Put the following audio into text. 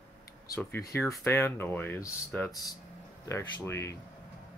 So if you hear fan noise, that's actually